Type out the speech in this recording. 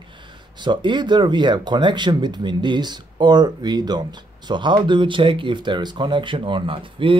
So either we have connection between these or we don't. So how do we check if there is connection or not? We